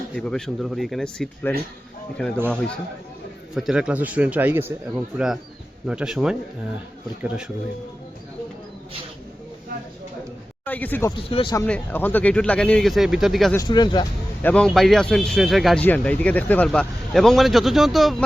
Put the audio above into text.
এইভাবে সুন্দর করে এখানে সিট প্ল্যান এখানে দেওয়া হয়েছে। প্রত্যেকটা ক্লাসের স্টুডেন্টরা আই গেছে এবং পুরা 9টার সময় পরীক্ষাটা শুরু হয়ে গেছে। আই গেছি গভট স্কুলের সামনে। এখন তো গেট লাগানি হয়ে গেছে, ভিতর দিকে আছে স্টুডেন্টরা এবং বাইরে আছেন স্টুডেন্টের গার্জিয়ানরা, এইদিকে দেখতে পারবা। এবং মানে যতজন তো।